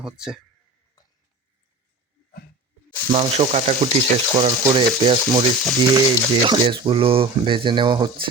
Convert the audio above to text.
হচ্ছে। মাংস কাটাকুটি শেষ করার পরে পেঁয়াজ মরিচ দিয়ে যে পেঁয়াজগুলো ভেজে নেওয়া হচ্ছে।